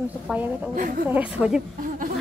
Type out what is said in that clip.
Supaya kita orang saya wajib.